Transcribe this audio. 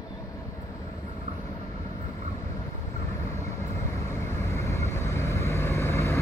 (no speech)